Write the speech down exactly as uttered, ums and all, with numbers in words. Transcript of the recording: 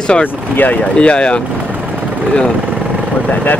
Resort. Yeah, yeah, yeah. Yeah, yeah. Yeah. But that, that.